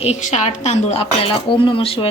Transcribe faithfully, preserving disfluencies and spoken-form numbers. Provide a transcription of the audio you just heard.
एकशे आठ तांदूळ आपल्याला ओम नमः शिवाय.